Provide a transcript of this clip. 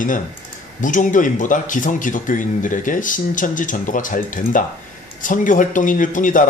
무종교인보다 기성 기독교인들에게 신천지 전도가 잘 된다. 선교 활동일 뿐이다.